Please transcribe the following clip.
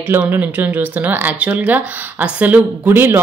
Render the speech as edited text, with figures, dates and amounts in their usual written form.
లో ఉండి నుంచొని చూస్తున్నాం. యాక్చువల్గా అసలు గుడి.